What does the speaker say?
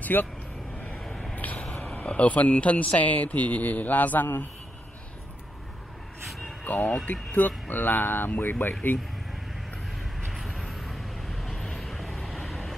Trước. Ở phần thân xe thì la răng có kích thước là 17 inch.